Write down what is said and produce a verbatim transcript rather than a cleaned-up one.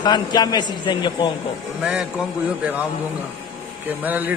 खान क्या मैसेज देंगे कौम को? मैं कौम को ये पैगाम दूंगा कि मेरा।